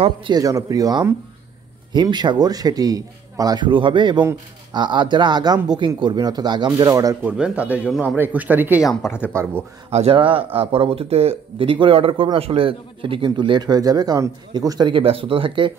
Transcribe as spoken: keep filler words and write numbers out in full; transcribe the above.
সবচেয়ে জনপ্রিয় আম হিমসাগর, সেটি পাড়া শুরু হবে। এবং আর যারা আগাম বুকিং করবেন, অর্থাৎ আগাম যারা অর্ডার করবেন, তাদের জন্য আমরা একুশ তারিখেই আম পাঠাতে পারবো। আর যারা পরবর্তীতে দেরি করে অর্ডার করবেন, আসলে সেটি কিন্তু লেট হয়ে যাবে, কারণ একুশ তারিখে ব্যস্ততা থাকে।